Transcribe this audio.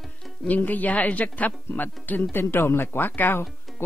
Nhưng cái giá ấy rất thấp mà trên tên trộm là quá cao.